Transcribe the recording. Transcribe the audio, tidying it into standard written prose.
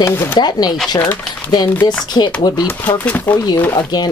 Things of that nature, then this kit would be perfect for you. Again,